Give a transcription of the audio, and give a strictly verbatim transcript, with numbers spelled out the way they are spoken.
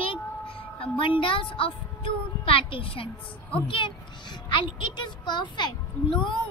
Bundles of two partitions. Okay, and it is perfect. No.